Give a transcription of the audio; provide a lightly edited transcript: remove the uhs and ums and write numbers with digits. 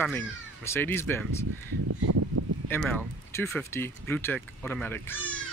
Stunning Mercedes-Benz ML250 BlueTEC Automatic.